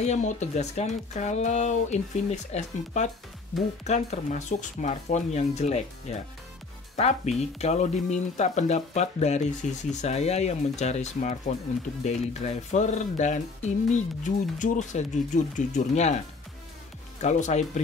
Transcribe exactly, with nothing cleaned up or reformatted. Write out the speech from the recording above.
Saya mau tegaskan kalau Infinix S empat bukan termasuk smartphone yang jelek ya. Tapi kalau diminta pendapat dari sisi saya yang mencari smartphone untuk daily driver, dan ini jujur sejujur-jujurnya, kalau saya